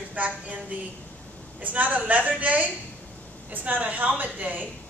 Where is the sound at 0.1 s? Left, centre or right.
Right.